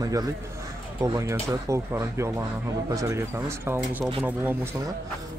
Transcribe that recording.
Keldik. Qo'ldan kelsa tovuqlarni, kuyovlarni bir pazarga ketamiz. Kanalimizga obuna bo'lgan bo'lsanglar.